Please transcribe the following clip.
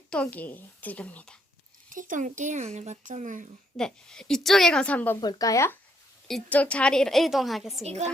틱톡이 들립니다. 틱톡 게임 안 해봤잖아요. 네, 이쪽에 가서 한번 볼까요? 이쪽 자리로 이동하겠습니다.